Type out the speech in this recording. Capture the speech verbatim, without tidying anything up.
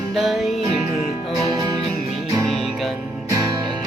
ได้เมื่อเฮายังมีกัน ยัง